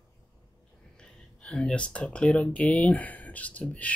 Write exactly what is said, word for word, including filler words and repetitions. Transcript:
And just calculate again just to be sure.